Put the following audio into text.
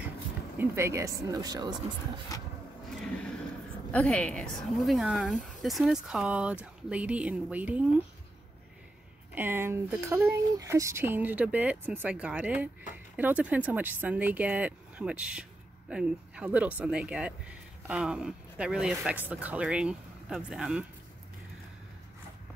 In Vegas and those shows and stuff. Okay, so moving on. This one is called Lady in Waiting. And the coloring has changed a bit since I got it. It all depends how much sun they get, how much and how little sun they get. That really affects the coloring of them.